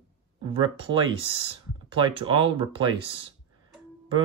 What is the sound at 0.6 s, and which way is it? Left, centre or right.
Speech, centre.